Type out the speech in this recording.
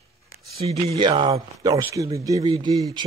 CD, or excuse me, DVD.